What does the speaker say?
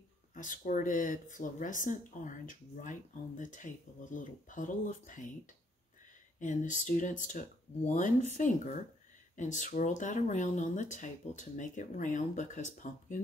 I squirted fluorescent orange right on the table, a little puddle of paint, and the students took one finger and swirled that around on the table to make it round because pumpkins